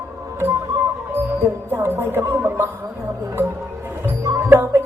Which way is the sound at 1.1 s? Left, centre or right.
Right.